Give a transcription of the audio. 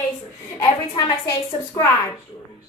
Every time I say subscribe.